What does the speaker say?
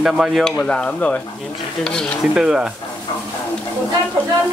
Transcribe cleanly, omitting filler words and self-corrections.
Năm bao nhiêu mà già lắm rồi? 94 à?